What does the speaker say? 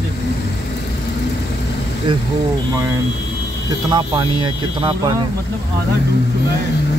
हो मैन, कितना पानी है, कितना पानी, मतलब आधा डूब चुका है।